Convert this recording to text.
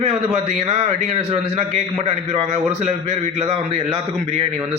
வந்து பார்த்தீங்கன்னா wedding anniversary வந்துச்சுன்னா கேக் மட்டும் அனுப்பிடுவாங்க. ஒரு சில பேர் வீட்டில் தான் வந்து எல்லாத்துக்கும் பிரியாணி வந்து.